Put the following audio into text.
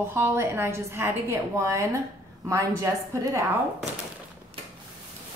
Haul it, and I just had to get one. Mine just put it out.